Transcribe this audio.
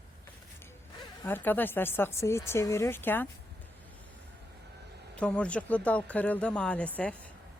Arkadaşlar saksıyı çevirirken tomurcuklu dal kırıldı maalesef.